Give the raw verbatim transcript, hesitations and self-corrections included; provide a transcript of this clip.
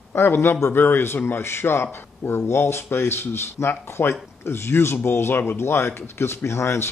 I have a number of areas in my shop where wall space is not quite as usable as I would like. It gets behind